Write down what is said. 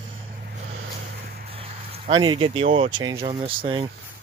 I need to get the oil changed on this thing.